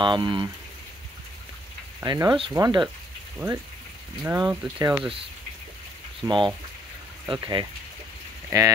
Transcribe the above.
I noticed one that, what? No, the tail's just small. Okay.